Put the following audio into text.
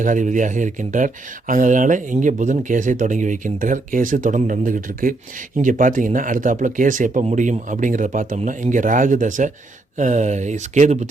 அதிபதியாக இருக்கின்றார். அதனால் இங்கே புதன் கேஸை தொடங்கி வைக்கின்றார். கேஸு தொடர்ந்து நடந்துக்கிட்டு இருக்குது. இங்கே பார்த்தீங்கன்னா அடுத்தாப்புல கேஸ் எப்போ முடியும் அப்படிங்கிறத பார்த்தோம்னா இங்கே ராகு தசை கேது புத்தி.